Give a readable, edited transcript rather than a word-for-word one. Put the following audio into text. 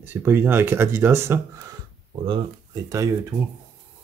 C'est pas évident avec Adidas. Voilà, les tailles et tout.